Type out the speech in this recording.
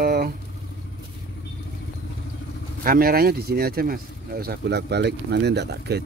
Kameranya di sini aja, Mas, nggak usah bolak-balik, nanti ndak tak.